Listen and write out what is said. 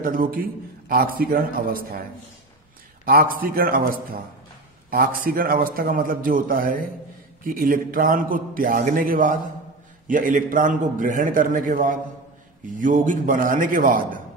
तत्वों की ऑक्सीकरण अवस्था है। ऑक्सीकरण अवस्था, ऑक्सीकरण अवस्था का मतलब जो होता है कि इलेक्ट्रॉन को त्यागने के बाद या इलेक्ट्रॉन को ग्रहण करने के बाद, यौगिक बनाने के बाद।